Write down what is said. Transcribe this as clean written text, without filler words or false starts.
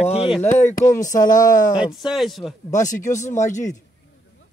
ٹھیٖک؟ وعلیکم السلام۔ کَتہِ سا ٲسوٕ؟ بس یہِ کیٛاہ اوسُس مسجد۔